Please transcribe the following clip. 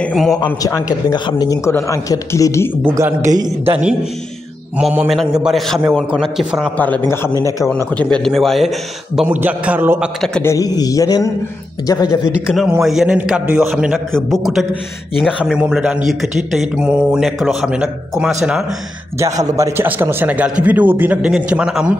Moo am ci enquête bi nga xam ne ñi ngi ko doon enquête kile di Bougane Gueye Dany. Moom moomee nag ñu bari xamee woon ko nag ci franc parler bi nga xam ne nekkee woon na ko ci mbedd mi, waaye ba mu jàkkaarloo ak takk der yi yeneen jafe-jafe dikk na, mooy yeneen kàddu yoo xam ne nag bokkut ak yi nga xam ne moom la daan yëkkati, te it mu nekk loo xam ne nag commencé naa jaaxal lu bari ci askanu Sénégal. Ci vidéo bi nag da ngeen ci mën a am.